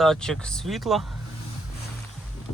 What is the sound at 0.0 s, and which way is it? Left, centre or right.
Speech, centre.